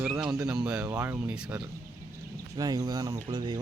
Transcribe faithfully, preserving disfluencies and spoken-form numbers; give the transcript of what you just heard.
இவர் தான் வந்து நம்ம வாழமுனீஸ்வரர். இதான் இவங்க தான் நம்ம குலதெய்வம்.